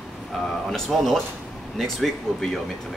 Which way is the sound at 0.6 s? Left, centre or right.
Centre.